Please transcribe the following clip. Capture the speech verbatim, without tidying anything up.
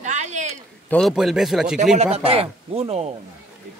Todo por el beso de la Chiclín, papá. Uno.